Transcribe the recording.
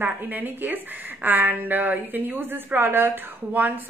in any case, and you can use this product once.